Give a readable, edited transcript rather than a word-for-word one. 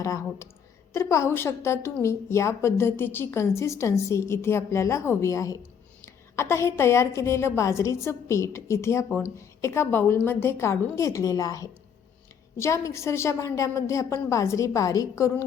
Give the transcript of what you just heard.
आहोत. तर पाहू शकता तुम्ही, या पद्धतीची कन्सिस्टन्सी इथे आपल्याला हवी आहे. आता हे तयार केलेलं बाजरीचं पीठ इथे आपण एका बाउलमध्ये काढून घेतलेलं आहे. ज्या मिक्सरच्या भांड्यामध्ये आपण बाजरी बारीक करून